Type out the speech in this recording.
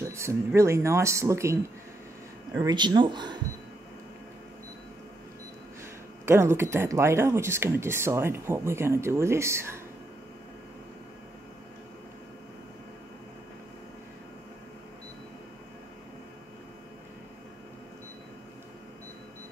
Got some really nice looking original. Going to look at that later. We're just going to decide what we're going to do with this.